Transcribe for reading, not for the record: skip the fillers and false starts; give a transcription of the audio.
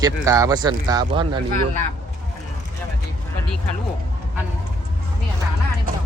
เจ็บตาว่าสั่นตาบ่ทันอันนี้อยู่ สวัสดีค่ะลูก อันแม่หลาล่านี่บ่